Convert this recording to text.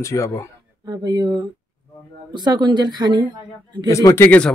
यो अब यो सकुन्जेल खाने। यसमा के के छ?